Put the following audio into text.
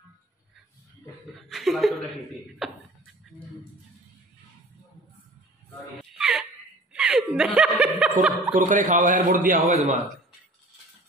कुरकुरे खावा यार, बोल दिया होगा जमा।